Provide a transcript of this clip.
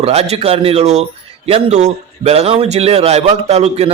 ರಾಜಕಾರಣಿಗಳು ಎಂದು ಬೆಳಗಾವಿ ಜಿಲ್ಲೆ ರಾಯಬಾಗ್ ತಾಲೂಕಿನ.